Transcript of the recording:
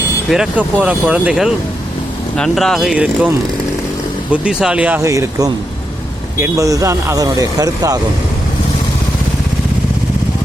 பிறக்க போகிற குழந்தைகள் நன்றாக இருக்கும், புத்திசாலியாக இருக்கும் என்பதுதான் அதனுடைய கருத்தாகும்.